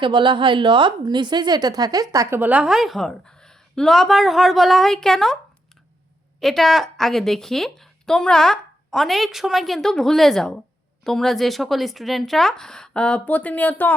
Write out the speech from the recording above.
বলা হয় লব, নিচে যেটা থাকে তাকে বলা হয় হর। লব আর হর বলা হয় কেন, এটা আগে দেখি। তোমরা অনেক সময় কিন্তু ভুলে যাও, তোমরা যে সকল স্টুডেন্টরা প্রতিনিয়ত।